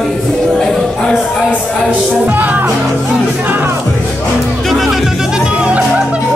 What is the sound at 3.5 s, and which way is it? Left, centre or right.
Speech, right.